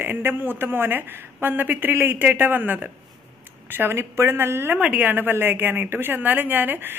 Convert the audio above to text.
എൻ്റെ മൂത്ത മോനെ വന്നപ്പോൾ ഇത്തിരി ലേറ്റായിട്ടാണ് വന്നത്. പക്ഷെ അവനിപ്പോഴും നല്ല മടിയാണ് പല്ല് തേക്കാനായിട്ട്. പക്ഷെ എന്നാലും ഞാൻ